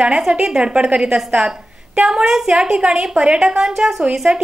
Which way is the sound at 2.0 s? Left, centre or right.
Centre.